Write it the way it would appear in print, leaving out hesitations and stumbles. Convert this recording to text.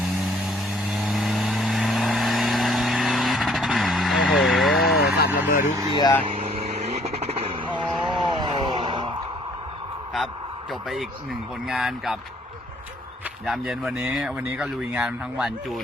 โอ้โห สับระเบิดทุกเกียร์ โอ้ ครับ จบไปอีกหนึ่งผลงานกับ ยามเย็นวันนี้ วันนี้ก็ลุยงานทั้งวันจูน